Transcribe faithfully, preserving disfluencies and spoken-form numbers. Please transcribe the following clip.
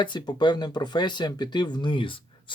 По певним професіям піти вниз.